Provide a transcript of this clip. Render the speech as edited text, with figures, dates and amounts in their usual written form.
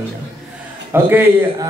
Okay.